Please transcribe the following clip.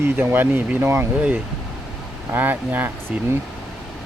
จังหวะนี้พี่น้องเอ้ย อาญะสิน